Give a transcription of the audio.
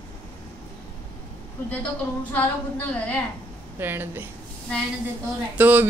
खुद तो करूँ सारा, खुद ना करे। रहने दे। रहने दे तो रहने। तो।